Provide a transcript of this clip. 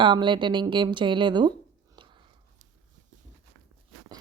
Omelette అని ఇంకేం చేయలేదు.